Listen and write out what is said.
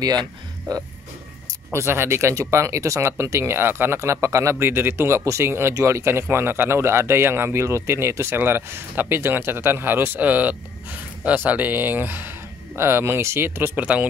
Usaha di ikan cupang itu sangat penting ya, karena kenapa? Karena breeder itu nggak pusing ngejual ikannya kemana, karena udah ada yang ngambil rutin, yaitu seller. Tapi dengan catatan harus saling mengisi, terus bertanggung.